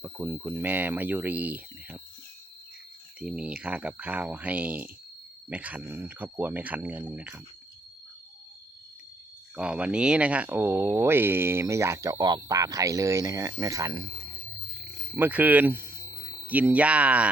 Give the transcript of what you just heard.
พระคุณคุณแม่มายุรีนะครับ ที่มีค่ากับข้าวให้ แม่ขันครอบครัวแม่ขันเงินนะครับ ก็วันนี้นะครับโอ้ยไม่อยากจะออกป่าไผ่เลยนะฮะแม่ขัน เมื่อคืน กินหญ้า